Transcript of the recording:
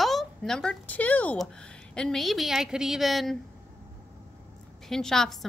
Number 2. And maybe I could even pinch off some.